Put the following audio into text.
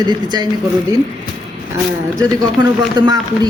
দিতে চাইনি কোনো দিন। যদি কখনো বলতো মা পুরি।